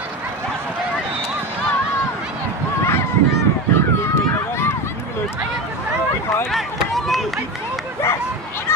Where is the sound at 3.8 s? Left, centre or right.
Left.